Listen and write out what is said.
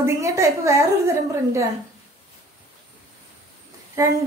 ഒതുങ്ങിയ type വേറൊരു തരം പ്രിന്റാണ്. രണ്ട്.